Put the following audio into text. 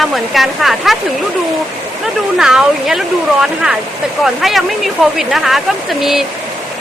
เหมือนกันค่ะ ถ้าถึงฤดูหนาวอย่างเงี้ยฤดูร้อนค่ะ แต่ก่อนถ้ายังไม่มีโควิดนะคะ ก็จะมี